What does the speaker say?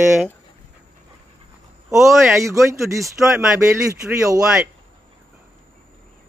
Oi, are you going to destroy my bay leaf tree or what?